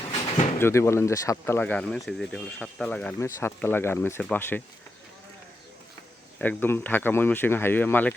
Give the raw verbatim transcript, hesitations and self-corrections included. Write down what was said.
যদি বলেন যে সাততলা গার্মেন্টস, এই যে এটা হলো সাততলা গার্মেন্টস, সাততলা গার্মেন্টসের পাশে একদম ঢাকা ময়মনসিংহ হাইওয়ে মালিক।